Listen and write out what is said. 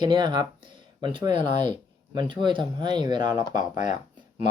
ค่นี้ครับ มันช่วยอะไร มันช่วยทำให้เวลาเราเป่าไปอ่ะ